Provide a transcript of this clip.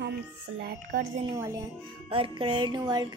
हम फ्लैट कर देने वाले हैं और क्रेडिट वर्ल्ड।